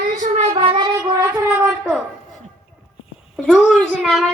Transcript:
সময় বাজারে ঘোরাফেরা করতো। হুজুর, সে নামাজ।